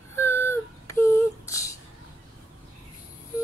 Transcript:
Beach.